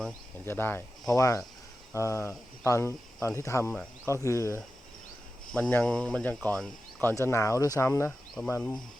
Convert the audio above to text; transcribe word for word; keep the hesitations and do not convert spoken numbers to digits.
ถึงจะได้ เพราะว่าเออตอนตอนที่ทำอ่ะก็คือ มันยังมันยังก่อนก่อนจะหนาวด้วยซ้ำนะ ประมาณ